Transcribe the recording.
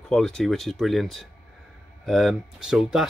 Quality, which is brilliant. So